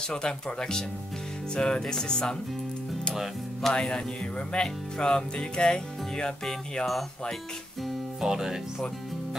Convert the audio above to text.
Showtime Production. So this is Sam. Hello. My new roommate from the UK. You have been here like 4 days. 4.